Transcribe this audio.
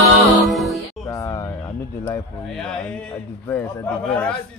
Guy, I no dey lie for you. I the vex, I the vex.